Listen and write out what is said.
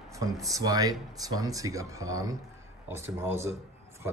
Von zwei 20er Paaren aus dem Hause.